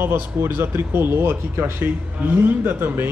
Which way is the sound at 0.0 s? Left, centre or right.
Right.